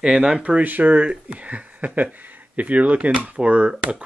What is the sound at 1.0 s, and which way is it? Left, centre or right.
Speech, right.